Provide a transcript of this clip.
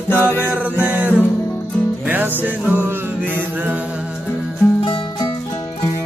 Tabernero me hacen olvidar.